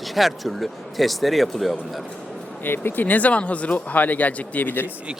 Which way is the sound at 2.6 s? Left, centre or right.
Left.